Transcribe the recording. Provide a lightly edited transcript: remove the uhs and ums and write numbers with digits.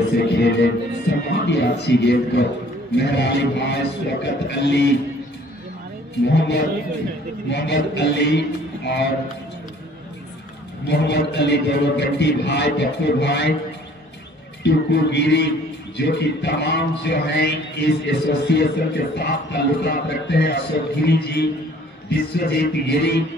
से खेले, संभाल दिया अच्छी गेंद को। मेहर अली भाई, शौकत अली, मोहम्मद अली और मोहम्मद अली दोनों बंटी भाई, पप्पू भाई, टुकू गिरी, जो कि तमाम जो हैं इस एसोसिएशन के साथ ताल्लुकात रखते हैं। अशोक गिरी जी, विश्वजीत गिरी।